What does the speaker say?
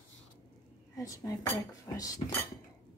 That's my breakfast.